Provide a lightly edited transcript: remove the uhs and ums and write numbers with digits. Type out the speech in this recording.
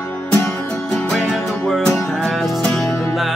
When the world has seen the light.